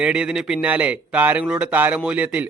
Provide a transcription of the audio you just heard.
നേടിയതിന് പിന്നാലെ താരങ്ങളുടെ താരമൂല്യത്തിൽ